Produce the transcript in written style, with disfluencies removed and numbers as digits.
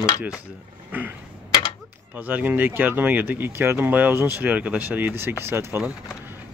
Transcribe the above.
Anlatıyor size. Pazar günü de ilk yardıma girdik. İlk yardım bayağı uzun sürüyor arkadaşlar. 7-8 saat falan.